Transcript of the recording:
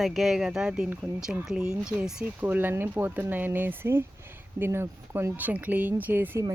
తగ్గాయి కదా, దీన్ని కొంచెం క్లీన్ చేసి కోళ్ళన్నీ పోతున్నాయి అనేసి దీన్ని కొంచెం క్లీన్ చేసి.